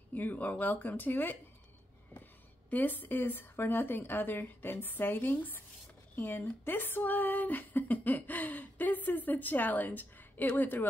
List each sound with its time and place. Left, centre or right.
0.1 s speech: left
2.7 s a woman's voice: left
6.6 s speech: left